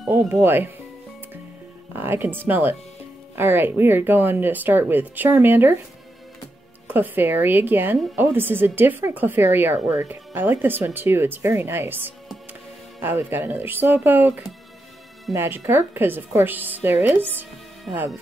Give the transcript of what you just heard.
Oh boy, I can smell it. Alright, we are going to start with Charmander. Clefairy again. Oh, this is a different Clefairy artwork. I like this one too. It's very nice. We've got another Slowpoke. Magikarp, because of course there is. We've